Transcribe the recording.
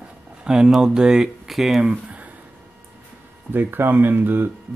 I know they come in the